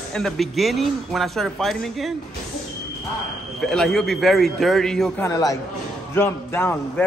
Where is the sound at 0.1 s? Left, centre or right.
Centre.